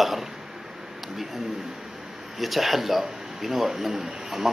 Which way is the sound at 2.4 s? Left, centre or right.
Centre.